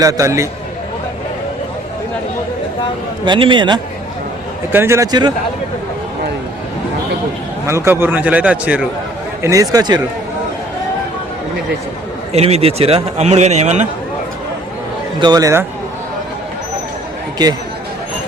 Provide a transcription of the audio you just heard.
తల్లి. ఇవన్నీ మీయేనా? ఎక్కడి నుంచి వచ్చారు? మల్కాపూర్ నుంచి అయితే వచ్చారు. ఎన్ని తీసుకొచ్చారు? 8 తెచ్చిర్రా? అమ్ముడు కానీ ఏమన్నా ఇంకా పోలేదా? ఓకే.